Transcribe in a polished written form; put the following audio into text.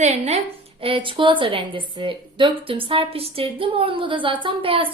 Üzerine çikolata rendesi döktüm, serpiştirdim. Onda da zaten beyaz